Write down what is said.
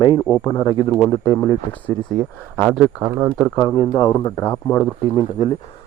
Main opener ಆಗಿದ್ದರು ಒಂದು ಟೈಮಲ್ಲಿ ಟೆಸ್ಟ್ ಸೀರೀಸಿಗೆ. ಆದರೆ ಕಾರಣಾಂತರ ಕಾರಣದಿಂದ ಅವ್ರನ್ನ ಡ್ರಾಪ್ ಮಾಡಿದ್ರು ಟೀಮ್ ಇಂಡಿಯಾದಲ್ಲಿ.